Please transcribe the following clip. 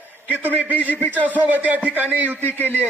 की तुम्ही बीजेपीच्या सोबत या ठिकाणी युती केली आहे.